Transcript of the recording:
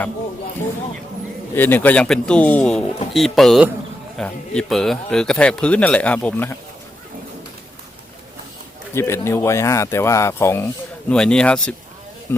A1 ก็ยังเป็นตู้ อีเป๋อ อีเป๋อหรือกระแทกพื้นนั่นแหละครับผมนะฮะ21 นิ้วไว้5แต่ว่าของหน่วยนี้ครับ10